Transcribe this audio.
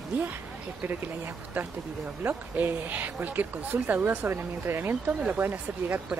Día. Espero que les haya gustado este videoblog. Cualquier consulta, duda sobre mi entrenamiento, me lo pueden hacer llegar por